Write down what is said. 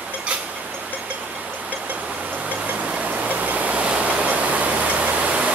(no speech)